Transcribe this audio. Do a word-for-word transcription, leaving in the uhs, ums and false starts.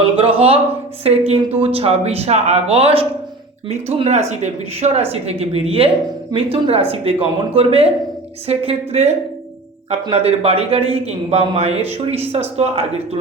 গ্রহ, সে কিন্তু ছাব্বিশে আগস্ট মিথুন রাশিতে, বৃষ রাশি থেকে বেরিয়ে মিথুন রাশিতে গমন করবে। সেক্ষেত্রে আপনাদের বাড়ি গাড়ি কিংবা মায়ের শরীর স্বাস্থ্য আগের তুলনায়।